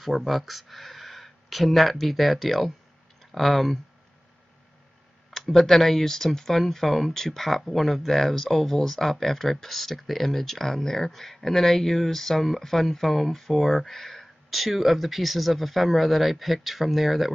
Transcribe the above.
$4. Cannot beat that deal. But then I used some FunFoam to pop one of those ovals up after I stick the image on there. And then I used some FunFoam for two of the pieces of ephemera that I picked from there that